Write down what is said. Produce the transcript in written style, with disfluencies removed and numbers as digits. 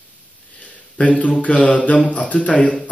Pentru că dăm atâta